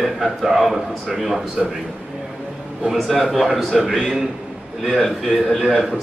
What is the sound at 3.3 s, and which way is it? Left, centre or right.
Speech, centre.